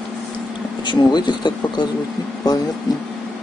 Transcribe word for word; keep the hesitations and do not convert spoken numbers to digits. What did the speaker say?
Почему в этих так показывают, непонятно.